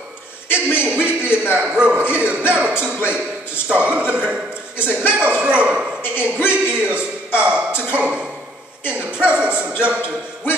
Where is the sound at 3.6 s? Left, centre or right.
Right.